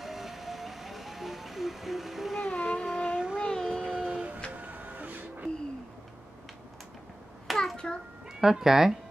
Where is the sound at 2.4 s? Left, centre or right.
Centre.